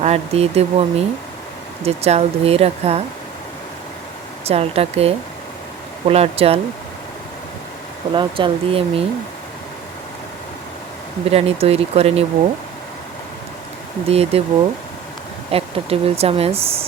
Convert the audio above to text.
আর দিয়ে দেব আমি যে চাল ধুয়ে রাখা চালটাকে, পোলার চাল দিয়ে আমি বিরিয়ানি তৈরি করে নেব। দিয়ে দেব একটা টেবিল চামচ।